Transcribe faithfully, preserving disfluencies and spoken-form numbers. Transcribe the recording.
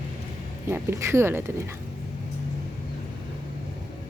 เนี่ยเป็นเครือเลยตัวนี้นะ